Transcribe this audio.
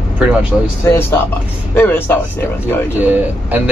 Pretty much those two. There's Starbucks. There is Starbucks. Everyone's going to. Yeah, and.